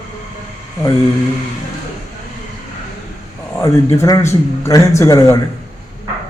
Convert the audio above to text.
అది డిఫరెన్స్ గ్రహించగలగాలి.